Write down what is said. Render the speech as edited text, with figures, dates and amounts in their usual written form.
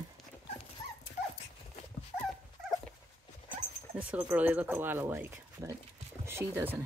This little girl, they look a lot alike, but she doesn't